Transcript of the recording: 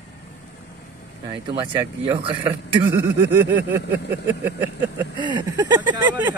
Nah, itu Mas Jakio kerdul.